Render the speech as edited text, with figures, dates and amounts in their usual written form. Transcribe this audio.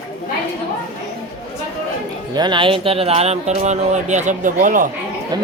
લે ને, આવીને તરત આરામ કરવાનો હોય, બે શબ્દ બોલો.